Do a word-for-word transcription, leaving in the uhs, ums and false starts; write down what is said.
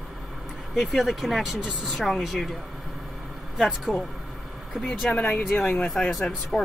They feel the connection just as strong as you do. That's cool. Could be a Gemini you're dealing with. I also have Scorpio.